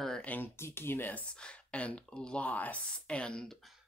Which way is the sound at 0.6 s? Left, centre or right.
Left.